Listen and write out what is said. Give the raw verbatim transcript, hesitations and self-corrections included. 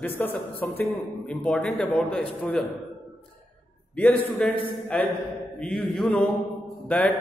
Discuss something important about the estrogen. Dear students, as you, you know that.